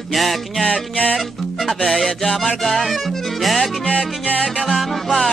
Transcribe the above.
Nheque, nheque, nheque, a véia de amargar. Nheque, nheque, nheque, ela não para.